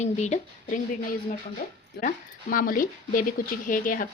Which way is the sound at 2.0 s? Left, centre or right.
Left.